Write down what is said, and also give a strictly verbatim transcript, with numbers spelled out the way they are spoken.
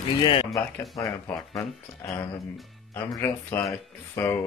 Yeah, I'm back at my apartment and I'm just like so.